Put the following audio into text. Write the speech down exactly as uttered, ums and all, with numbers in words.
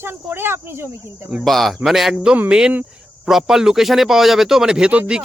করে আপনি জমি কিনতে পারবেন। বাহ, মানে একদম মেন প্রপার লোকেশনে পাওয়া যাবে তো, মানে ভেতর দিকে।